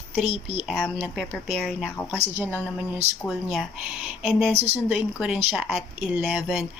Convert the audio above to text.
3 p.m. Nagpe-prepare na ako kasi dyan lang naman yung school niya. And then, susunduin ko rin siya at 11.